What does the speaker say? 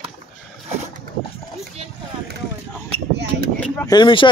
You did come out of nowhere, though. Yeah, I did. Here, let me check.